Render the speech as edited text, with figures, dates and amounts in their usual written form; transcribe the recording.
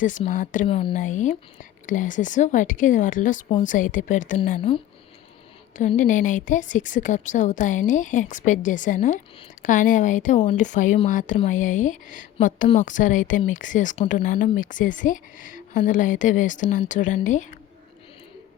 మాత్రమే ఉన్నాయి గ్లాసెస్. వాటిలో స్పూన్స్ అయితే పెడుతున్నాను. చూడండి, నేనైతే 6 కప్స్ అవుతాయని ఎక్స్పెక్ట్ చేశాను, కానీ అవి అయితే ఓన్లీ 5 మాత్రం అయ్యాయి. మొత్తం ఒకసారి అయితే మిక్స్ చేసుకుంటున్నాను. మిక్స్ చేసి అందులో అయితే వేస్తున్నాను చూడండి.